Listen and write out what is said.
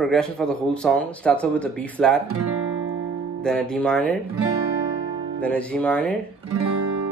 Progression for the whole song starts off with a B flat, then a D minor, then a G minor,